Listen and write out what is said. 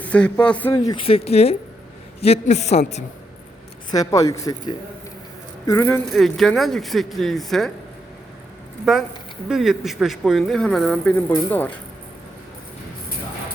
Sehpasının yüksekliği 70 santim. Sehpa yüksekliği. Ürünün genel yüksekliği ise ben 1.75 boyundayım. Hemen hemen benim boyumda var.